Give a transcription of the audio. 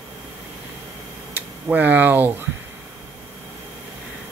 Well,